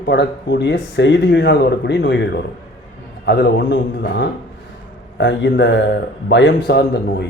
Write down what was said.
படக்கூடிய செய்திகளினால் வரக்கூடிய நோய்கள் வரும். அதில் ஒன்று வந்து தான் இந்த பயம் சார்ந்த நோய்.